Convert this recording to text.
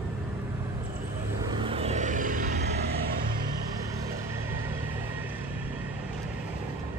(no speech)